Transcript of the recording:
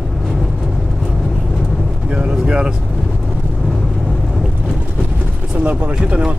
Geras, geras. Kas ten dar parašyta, nematau.